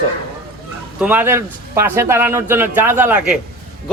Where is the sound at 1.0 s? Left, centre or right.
Centre.